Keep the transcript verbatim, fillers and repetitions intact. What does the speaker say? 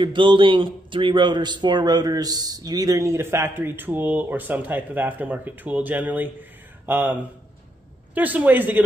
You're building three rotors, four rotors, you either need a factory tool or some type of aftermarket tool generally. Um, there's some ways to get